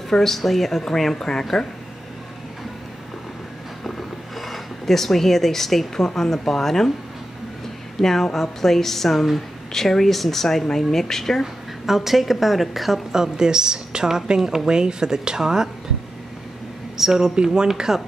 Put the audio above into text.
First layer of graham cracker. This way here they stay put on the bottom. Now I'll place some cherries inside my mixture. I'll take about a cup of this topping away for the top. So it'll be 1 cup.